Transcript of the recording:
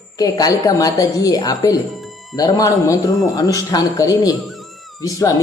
કે કાલિકા માતાજીએ આપેલ નરમાણુ મંત્રનું અનુષ્ઠાન કરીને વિશ્વામિત્ર.